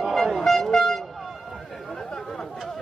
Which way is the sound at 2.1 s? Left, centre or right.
Centre.